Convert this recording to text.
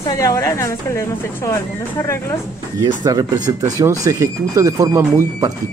De ahora, nada más que le hemos hecho algunos arreglos. Y esta representación se ejecuta de forma muy particular.